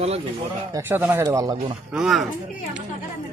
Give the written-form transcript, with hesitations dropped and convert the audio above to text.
একসাথে না খেলে ভালো লাগবো না।